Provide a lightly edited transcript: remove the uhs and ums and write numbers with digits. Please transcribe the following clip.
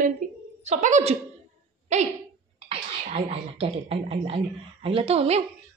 ସଫା କରୁଛୁ। ଏଇ ଆଇଲା, ଆଇଲା, କ୍ୟାଟ୍ ଆଇଲା, ଆଇଲା, ଆଇଲା, ଆଇଲା ତ। ମେଉ।